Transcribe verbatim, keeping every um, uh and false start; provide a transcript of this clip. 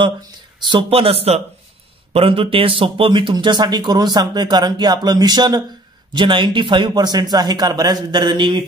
सोपं नसतं, परंतु ते सोपं मी तुमच्यासाठी करून सांगतोय, कारण की आपलं मिशन जे नाईन्टी फाईव्ह पर्सेंटचं आहे, काल बऱ्याच विद्यार्थ्यांनी.